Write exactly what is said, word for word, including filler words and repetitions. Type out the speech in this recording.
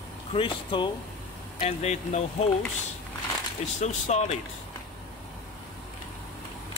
Crystal, and there's no holes. It's so solid.